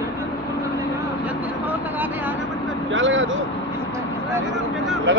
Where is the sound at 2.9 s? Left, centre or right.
Right.